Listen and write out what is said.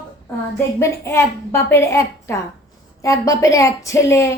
দেখবেন এক বাপের একটা, এক বাপের এক ছেলে।